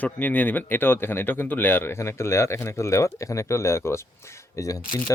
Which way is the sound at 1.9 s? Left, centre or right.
Left.